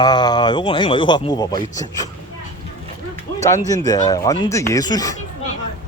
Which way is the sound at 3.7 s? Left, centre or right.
Centre.